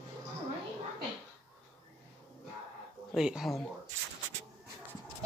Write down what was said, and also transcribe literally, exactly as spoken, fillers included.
Wait, hold on.